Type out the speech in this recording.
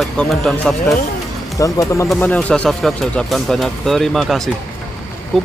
Like, komen, dan subscribe. Dan buat teman-teman yang sudah subscribe, saya ucapkan banyak terima kasih.